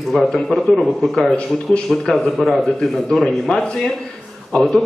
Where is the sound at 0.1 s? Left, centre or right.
Centre.